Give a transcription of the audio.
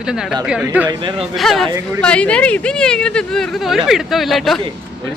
നടക്കുകയാണ് കേട്ടോ. വൈകുന്നേരം നമുക്കൊരു ചായയും കൂടി. വൈകുന്നേരം ഇതിനി എങ്ങനെ തിന്ന് തീർക്കുന്ന ഒരു പിടുത്തവും ഇല്ല കേട്ടോ. ഒരു